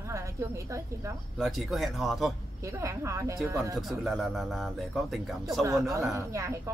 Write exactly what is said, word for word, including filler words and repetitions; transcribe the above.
Là chưa nghĩ tới chuyện đó. Là chỉ có hẹn hò thôi. Chỉ có hẹn hò thì chứ còn thực sự là là là là để có tình cảm sâu hơn nữa là nhà thì con.